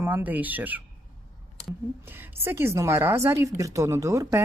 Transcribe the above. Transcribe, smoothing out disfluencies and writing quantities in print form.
Zaman değişir. 8 numara zarif bir tonudur.